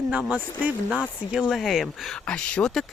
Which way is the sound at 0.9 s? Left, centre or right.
Centre.